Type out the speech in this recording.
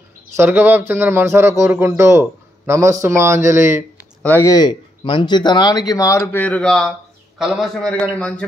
స్వర్గబాబు చంద్ర మనసారా కోరుకుంటూ నమస్సుమాంజలి. అలాగే మంచితనానికి మారు పేరుగా కల్మషమెరుగని మంచి.